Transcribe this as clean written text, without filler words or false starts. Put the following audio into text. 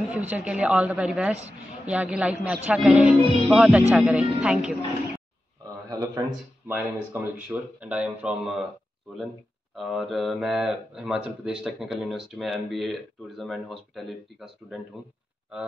Future के लिए all the very best. ये आगे लाइफ में अच्छा करें, बहुत अच्छा करें। Thank you. Hello friends, my name is Kamal Kishore and I am from Solan और मैं हिमाचल प्रदेश टेक्निकल यूनिवर्सिटी में MBA tourism and hospitality का स्टूडेंट हूँ।